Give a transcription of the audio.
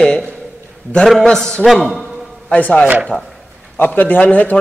धर्मस्वम ऐसा आया था, आपका ध्यान है थोड़ा।